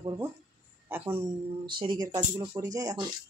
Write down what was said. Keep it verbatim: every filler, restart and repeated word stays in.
করবো। এখন সেদিকের কাজগুলো করে যাই এখন।